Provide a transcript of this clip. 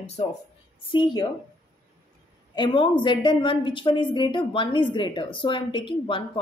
Of. See here, among Z and 1, which one is greater? 1 is greater. So I am taking 1,